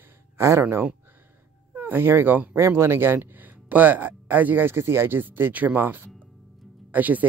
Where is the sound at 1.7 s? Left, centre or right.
Right.